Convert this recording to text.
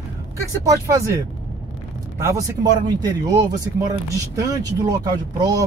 O que que você pode fazer? Tá? Você que mora no interior, você que mora distante do local de prova,